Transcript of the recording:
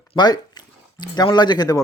ভাই কেমন লাগছে খেতে বল?